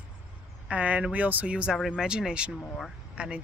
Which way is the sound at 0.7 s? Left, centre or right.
Right.